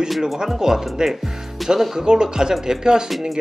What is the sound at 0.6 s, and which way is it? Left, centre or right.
Speech, centre.